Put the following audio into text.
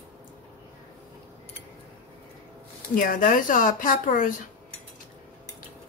Yeah, those are peppers.